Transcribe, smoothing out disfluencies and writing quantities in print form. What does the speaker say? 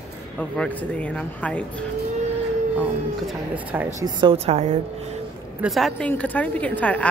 Of work today, and I'm hyped. Katania's tired. She's so tired. The sad thing, Katania be getting tired.